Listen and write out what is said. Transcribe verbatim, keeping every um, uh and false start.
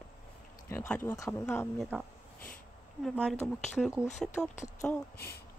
봐주셔서 감사합니다. 오늘 말이 너무 길고 쓸데없었죠?